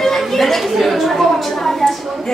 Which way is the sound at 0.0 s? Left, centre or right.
Centre.